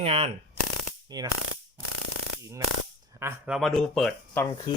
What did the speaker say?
งาน นี่นะครับ หญิงนะครับอ่ะเรามาดูเปิดตอนคืน